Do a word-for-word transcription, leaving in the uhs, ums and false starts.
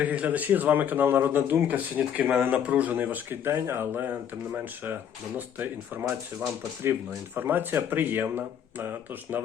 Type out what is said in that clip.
Дорогі глядачі, з вами канал Народна Думка. Сьогодні такий в мене напружений важкий день, але тим не менше доносити інформацію вам потрібно. Інформація приємна, е, тож на